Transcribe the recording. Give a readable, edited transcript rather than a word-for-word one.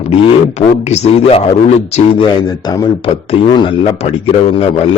அப்படியே போற்றி செய்து அருளச் செய்த இந்த தமிழ் பத்தையும் நல்லா படிக்கிறவங்க வல்ல.